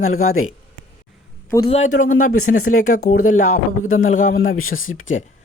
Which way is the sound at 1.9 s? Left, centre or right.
Left.